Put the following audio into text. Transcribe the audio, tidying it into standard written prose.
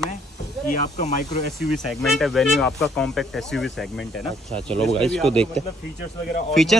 ये आपका micro SUV segment है, वेन्यू आपका compact SUV segment है ना। अच्छा चलो गाइस इसको देखते हैं। मतलब फीचर्स वगैरह।